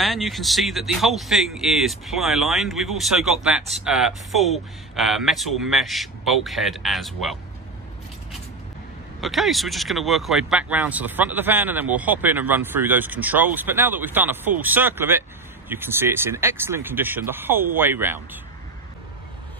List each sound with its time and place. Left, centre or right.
0.0 s speech: centre
9.2 s speech: centre